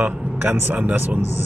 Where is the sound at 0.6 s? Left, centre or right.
Right.